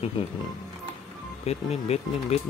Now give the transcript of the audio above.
Batman, Batman, Batman.